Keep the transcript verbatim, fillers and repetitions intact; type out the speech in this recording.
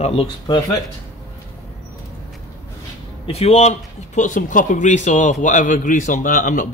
That looks perfect. If you want, put some copper grease or whatever grease on that. I'm not